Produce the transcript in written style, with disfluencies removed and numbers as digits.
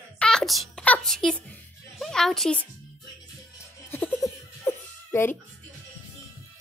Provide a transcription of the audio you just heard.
Ouch! Ouchies! Ouchies! Ready?